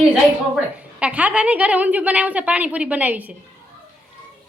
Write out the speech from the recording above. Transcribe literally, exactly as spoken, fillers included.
જાય ખબર પડે. આ ખાતા નહીં, ઘરે ઊંધિયું બનાવ્યું છે, પાણીપુરી બનાવી છે.